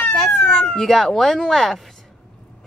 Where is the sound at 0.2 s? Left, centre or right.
Centre.